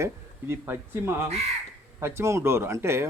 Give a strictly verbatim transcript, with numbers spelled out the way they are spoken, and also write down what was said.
ఇది పశ్చిమ పశ్చిమం డోర్ అంటే.